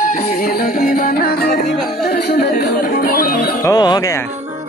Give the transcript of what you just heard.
हो गया।